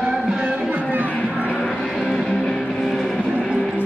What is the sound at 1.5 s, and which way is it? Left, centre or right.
Music, centre.